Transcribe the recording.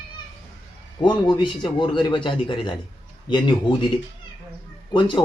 कोण ओबीसीच्या गोरगरिबाचे अधिकारी झाले? यांनी होऊ दिले कोणच्या?